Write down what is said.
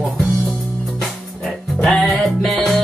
That man.